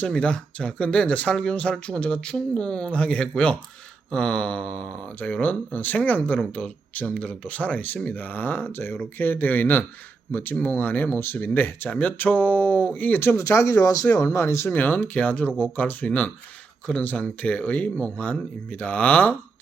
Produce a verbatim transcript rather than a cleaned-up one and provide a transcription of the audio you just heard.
습니다. 자, 근데 이제 살균 살충은 제가 충분하게 했고요. 어, 자, 요런 생강들은 또 점들은 또 살아 있습니다. 자, 요렇게 되어 있는 멋진 몽환의 모습인데, 자, 몇 초, 이게 전부 다 자기 좋았어요. 얼마 안 있으면 개화주로 곧 갈 수 있는 그런 상태의 몽환입니다.